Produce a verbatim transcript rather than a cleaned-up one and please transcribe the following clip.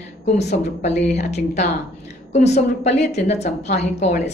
Kum somruk pali atling ta. Kum somruk pali tlin na champha hi kor.